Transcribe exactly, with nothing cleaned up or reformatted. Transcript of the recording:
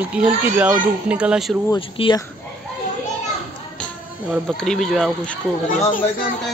हल्की हल्की जो है वो धूप निकलना शुरू हो चुकी है और बकरी भी जो है वो खुश्क हो गई है।